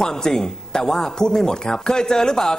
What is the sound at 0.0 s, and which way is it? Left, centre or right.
Speech, left.